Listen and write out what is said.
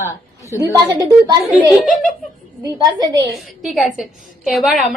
দুই পাশে দে, দুই পাশে দে, দুই পাশে দে। ঠিক আছে, এবার আমরা।